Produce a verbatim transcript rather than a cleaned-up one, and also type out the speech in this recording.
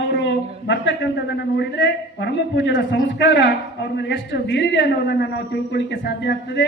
ಅವರು ಬರ್ತಕ್ಕಂಥದ್ದನ್ನು ನೋಡಿದ್ರೆ ಪರಮ ಪೂಜ್ಯರ ಸಂಸ್ಕಾರ ಅವ್ರ ಮೇಲೆ ಎಷ್ಟು ಬೀರಿದೆ ಅನ್ನೋದನ್ನ ನಾವು ತಿಳ್ಕೊಳ್ಳಿಕ್ಕೆ ಸಾಧ್ಯ ಆಗ್ತದೆ.